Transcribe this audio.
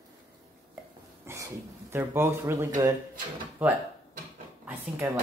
They're both really good, but I think I like.